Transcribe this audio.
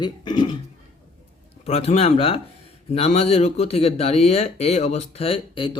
প্রথমে আমরা নামাজের রুকু থেকে দাঁড়িয়ে এই অবস্থায় এই।